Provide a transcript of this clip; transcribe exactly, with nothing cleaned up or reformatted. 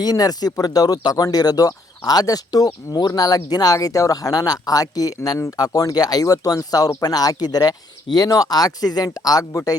T ನರಸೀಪುರದವರು ತಗೊಂಡಿರೋದು. ಆದಷ್ಟು ಮೂರ್ನಾಲ್ಕು ದಿನ ಆಗೈತೆ ಅವರು ಹಣನ ಹಾಕಿ. ನನ್ನ ಅಕೌಂಟ್ಗೆ ಐವತ್ತೊಂದು ಸಾವಿರ ರೂಪಾಯಿನ ಹಾಕಿದ್ದಾರೆ. ಏನೋ ಆಕ್ಸಿಡೆಂಟ್ ಆಗ್ಬಿಟ್ಟೈತೆ.